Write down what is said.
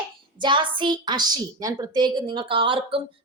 ജാസി അഷി, ഞാൻ പ്രത്യേകം നിങ്ങൾക്ക് ആർക്കും